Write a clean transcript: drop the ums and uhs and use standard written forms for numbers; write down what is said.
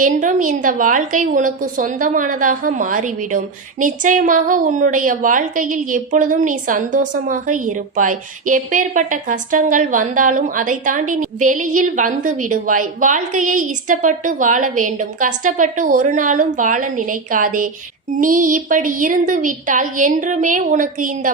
என்றும் இந்த வாழ்க்கை உனக்கு சொந்தமானதாக மாறிவிடும். நிச்சயமாக உன்னுடைய வாழ்க்கையில் எப்பொழுதும் நீ சந்தோஷமாக இருப்பாய். எப்பேற்பட்ட கஷ்டங்கள் வந்தாலும் அதை தாண்டி நீ வெளியில் வந்து விடுவாய். வாழ்க்கையை இஷ்டப்பட்டு வாழ வேண்டும். கஷ்டப்பட்டு ஒரு நாளும் வாழ நினைக்காதே. நீ இப்படி இருந்து விட்டால் என்றுமே உனக்கு இந்த